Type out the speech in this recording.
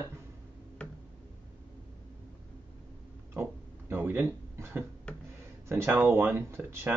Oh, no, we didn't. Send channel 1 to channel.